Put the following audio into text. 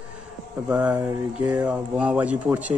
এবার গিয়ে বোমাবাজি পড়ছে।